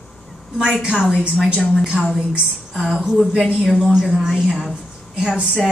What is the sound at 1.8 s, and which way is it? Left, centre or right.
Speech, centre.